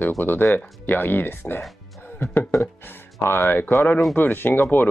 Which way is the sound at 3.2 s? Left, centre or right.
Left.